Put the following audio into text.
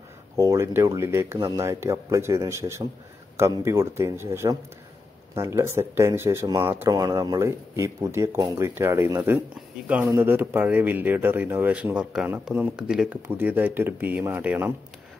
ഹോളിന്റെ ഉള്ളിലേക്ക് നന്നായിട്ട് അപ്ലൈ ചെയ്തതിന് ശേഷം കമ്പി കൊടുത്തതിന് ശേഷം നല്ല സെറ്റായതിനു ശേഷം മാത്രമാണ് നമ്മൾ ഈ പുതിയ കോൺക്രീറ്റ് ആഡ് ചെയ്യുന്നത്. ഈ കാണുന്നത് ഒരു പഴയ വില്ലയുടെ റിനോവേഷൻ വർക്കാണ്. അപ്പോൾ നമുക്കിതിലേക്ക് പുതിയതായിട്ടൊരു ബീം ആഡ് ചെയ്യണം.